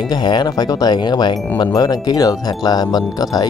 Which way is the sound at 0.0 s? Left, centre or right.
Left.